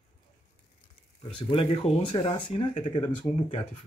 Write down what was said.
Pero si bo lag'é gewoon será asina, e ta keda meskos un bukèt di flor.